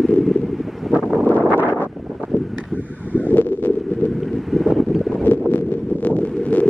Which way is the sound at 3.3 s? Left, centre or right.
Left.